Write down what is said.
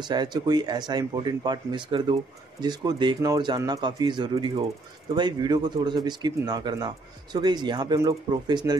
शायद से कोई ऐसा important part miss कर दो जिसको देखना और जानना काफ़ी ज़रूरी हो, तो भाई वीडियो को थोड़ा सा भी स्किप ना करना। सो गाइस यहाँ पे हम लोग प्रोफेशनल।